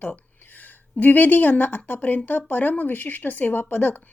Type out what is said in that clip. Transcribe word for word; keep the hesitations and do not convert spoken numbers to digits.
द्विवेदी यांना आतापर्यंत परमविशिष्ट सेवा पदक.